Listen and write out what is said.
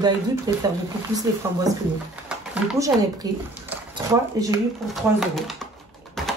Baïdou préfère beaucoup plus les framboises que nous. Du coup, j'en ai pris 3 et j'ai eu pour 3 euros.